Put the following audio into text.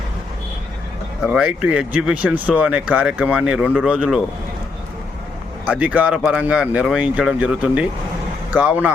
Right to exhibition show అనే కార్యక్రమాన్ని 2 రోజులు అధికారపరంగా నిర్వహించడం జరుగుతుంది. కావున.